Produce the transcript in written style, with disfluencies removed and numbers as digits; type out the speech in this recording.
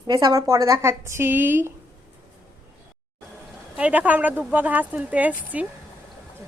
বেশ, আবার পরে দেখাচ্ছি। এই দেখো, আমরা দুব্বা ঘাস তুলতে এসেছি।